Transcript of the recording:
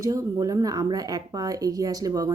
যে বললাম না, আমরা এক পা এগিয়ে আসলে ভগবান।